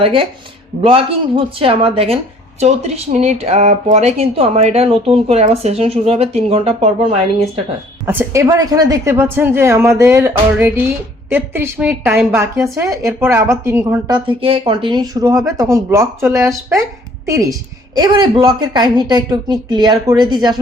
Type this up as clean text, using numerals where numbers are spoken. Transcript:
আগে ব্লকিং হচ্ছে আমার দেখেন 34 মিনিট পরে কিন্তু আমার এটা নতুন করে আবার সেশন শুরু হবে, 3 ঘন্টা পর পর মাইনিং স্টার্ট হয়। আচ্ছা, এবার এখানে দেখতে পাচ্ছেন যে আমাদের already 33 minute time বাকি আছে। এরপরে আবার 3 ঘন্টা থেকে কন্টিনিউ শুরু হবে, তখন ব্লক চলে আসবে 30। এবারে ব্লকের কাহিনীটা একটু আপনি ক্লিয়ার করে দিই যে আসলে।